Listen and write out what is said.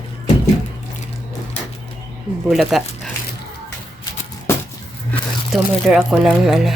Bulaga. Ito, order ako ng ano,